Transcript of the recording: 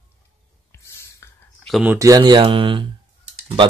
Kemudian yang